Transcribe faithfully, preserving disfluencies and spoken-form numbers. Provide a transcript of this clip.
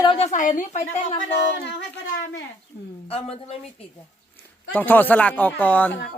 เราจะใส่อันนี้ไปเต้นลำวง เอาให้ป้าดาแม่ เอามันทำไมไม่ติดอ่ะ ต้องถอดสลักออกก่อน